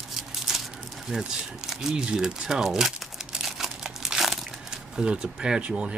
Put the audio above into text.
And it's easy to tell because it's a patch, you won't